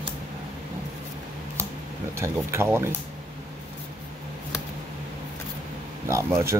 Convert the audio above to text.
And a Tangled Colony. Not much in